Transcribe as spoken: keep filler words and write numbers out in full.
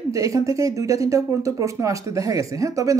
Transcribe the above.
যে এখান থেকে দুইটা তিনটা পর্যন্ত প্রশ্ন আসতে দেখা গেছে। হ্যাঁ, তবে।